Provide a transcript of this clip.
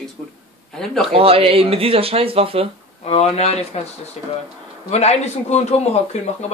Ist gut. Ja, nimm doch Oh, ey, mit dieser Scheißwaffe. Oh nein, jetzt kannst du das egal. Wir wollen eigentlich so einen coolen Tomahawk-Kill machen, aber.